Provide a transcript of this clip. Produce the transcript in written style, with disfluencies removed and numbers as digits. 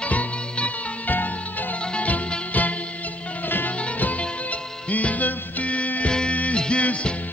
Είναι ευτυχής.